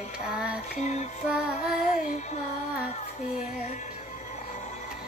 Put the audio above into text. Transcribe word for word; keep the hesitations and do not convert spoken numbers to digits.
I can fight my fears.